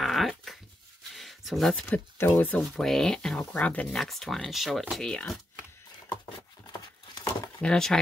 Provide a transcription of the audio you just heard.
So let's put those away, and I'll grab the next one and show it to you. I'm going to try